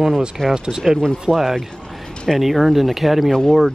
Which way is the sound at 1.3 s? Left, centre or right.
Left.